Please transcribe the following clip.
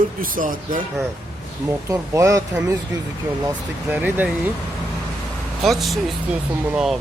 400 saatte. He. Motor baya temiz gözüküyor. Lastikleri de iyi. Kaç istiyorsun buna abi?